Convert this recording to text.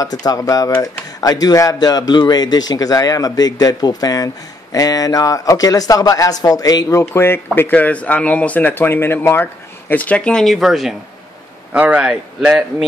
To talk about, but I do have the Blu-ray edition because I am a big Deadpool fan. And okay, let's talk about Asphalt 8 real quick because I'm almost in the 20-minute mark. It's checking a new version. All right, let me.